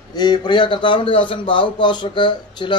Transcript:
ഈ പ്രിയ കർത്താവിന്റെ ദാസൻ ബാബു പാസ്റ്റർക്ക് ചില